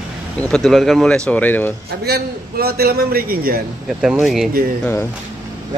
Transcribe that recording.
Ini kebetulan kan mulai sore, Mas. Tapi kan kula tileme mriki nggih. Ketemu iki. Nggih. Heeh.